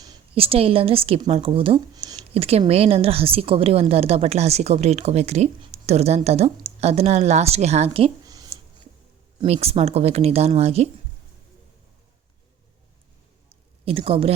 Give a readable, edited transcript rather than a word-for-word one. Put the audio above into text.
ಇಷ್ಟ ಇಲ್ಲಾಂದರೆ ಸ್ಕಿಪ್ ಮಾಡ್ಕೋಬೋದು. ಇದಕ್ಕೆ ಮೇನ್ ಅಂದ್ರೆ ಹಸಿ ಕೊಬ್ಬರಿ, ಒಂದು ಅರ್ಧ ಬಟ್ಲ ಹಸಿ ಕೊಬ್ಬರಿ ಇಟ್ಕೋಬೇಕು ರೀ ತುರಿದಂಥದ್ದು. ಅದನ್ನು ಲಾಸ್ಟ್ಗೆ ಹಾಕಿ ಮಿಕ್ಸ್ ಮಾಡ್ಕೋಬೇಕು ನಿಧಾನವಾಗಿ. ಇದು ಕೊಬ್ಬರಿ.